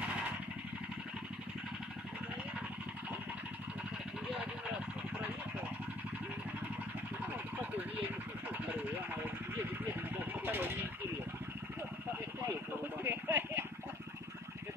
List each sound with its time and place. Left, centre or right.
0.0 s vehicle: right
8.5 s vehicle: right
13.0 s a sound: right